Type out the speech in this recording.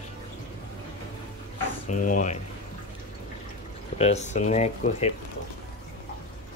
すごい。これスネークヘッド。